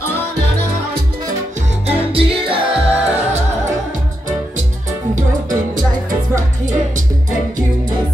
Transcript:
On and on and be loved. The road in life is rocky, and you may.